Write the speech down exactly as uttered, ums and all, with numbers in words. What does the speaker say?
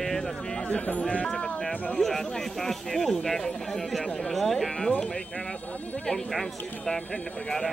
Om काम सुस्मितां हिरण्यप्रकारां।